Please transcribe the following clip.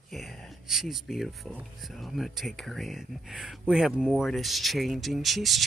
Yeah, she's beautiful. So I'm going to take her in. We have more that's changing. She's